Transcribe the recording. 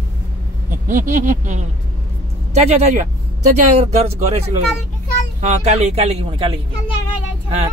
ଚାଲ ଯିବା, ଚାଲ ଯିବା, ଚାଲ ଯିବା, ଘରେ। ହଁ, କାଲିକି ପୁଣି, କାଲିକି। ହଁ।